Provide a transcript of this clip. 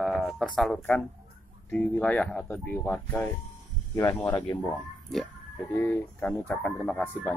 Tersalurkan di wilayah atau di warga wilayah Muara Gembong. Ya. Jadi kami ucapkan terima kasih banyak.